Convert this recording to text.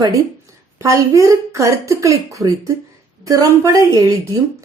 படி பல்வேறு கருத்துக்களை குறித்து திறம்பட எழுதியும்.